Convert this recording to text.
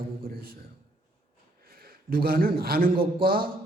그랬어요. 누가는 아는 것과